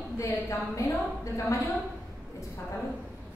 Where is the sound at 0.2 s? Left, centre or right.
Left.